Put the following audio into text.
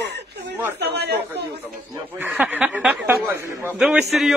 С маркером кто ходил там из вас? Ну, так вылазили по Да вы серьезно?